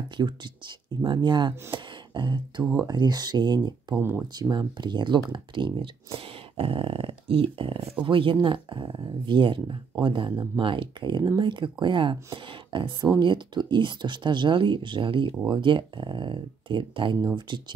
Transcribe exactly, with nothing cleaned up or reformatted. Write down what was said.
Ključić, imam ja e, to rješenje, pomoć, imam prijedlog, na primjer. E, I e, ovo je jedna e, vjerna, odana majka, jedna majka koja e, svom djetetu isto šta želi, želi ovdje e, te, taj novčić.